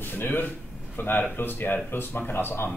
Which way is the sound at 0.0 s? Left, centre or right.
Left.